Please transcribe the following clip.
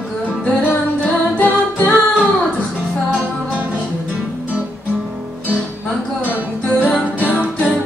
תחליף האהבה שלי.